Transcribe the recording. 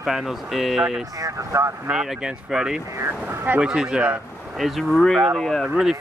Finals is Nate against Freddie, which is really